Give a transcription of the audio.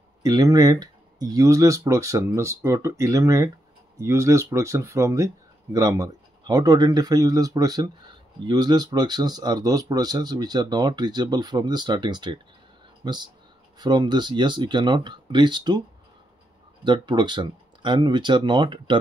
Eliminate useless production means we have to eliminate useless production from the grammar. How to identify useless production? Useless productions are those productions which are not reachable from the starting state. Means from this yes you cannot reach to that production, and which are not